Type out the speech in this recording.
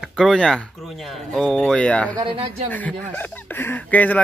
Krunya. Krunya. Oh iya. Karena jam ini dia, Mas. Oke,